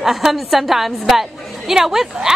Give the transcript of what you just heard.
sometimes, but you know, with